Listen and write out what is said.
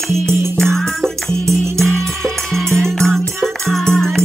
श्याम जी ने गोपियां तारी।